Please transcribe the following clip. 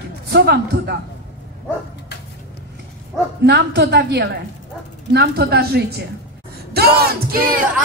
Co wam to da? Nam to da wiele. Nam to da życie. Don't kill.